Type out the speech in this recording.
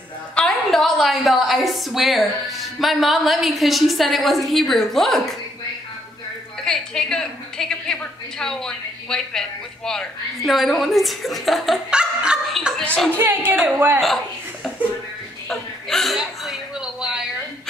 I'm not lying, Bella, I swear. My mom let me because she said it wasn't Hebrew. Look. Okay, take a paper towel and wipe it with water. No, I don't want to do that. She can't get it wet. Exactly, you little liar.